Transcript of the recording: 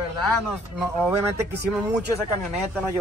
Verdad, obviamente quisimos mucho esa camioneta, nos llevó.